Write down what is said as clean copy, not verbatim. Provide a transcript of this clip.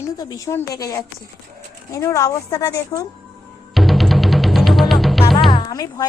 মিনু তো ভীষণ রেগে যাচ্ছে। মিনুর অবস্থাটা দেখুন। মিনু বললো, বাবা আমি ভয়।